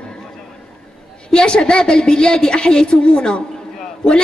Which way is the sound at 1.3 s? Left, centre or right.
Left.